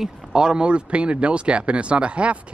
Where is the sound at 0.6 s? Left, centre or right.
Right.